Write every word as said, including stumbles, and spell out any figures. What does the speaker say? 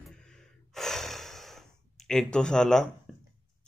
एक तो साला।